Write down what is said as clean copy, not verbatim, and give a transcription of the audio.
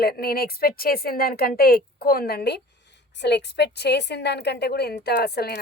నేను ఎక్స్పెక్ట్ చేసిన దానికంటే ఎక్కువ ఉందండి. అసలు ఎక్స్పెక్ట్ చేసిన దానికంటే కూడా ఎంత అసలు నేను.